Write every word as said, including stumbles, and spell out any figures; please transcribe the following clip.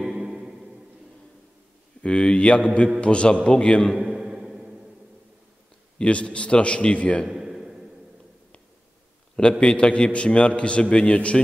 Jakby poza Bogiem jest straszliwie. Lepiej takiej przymiarki sobie nie czynić.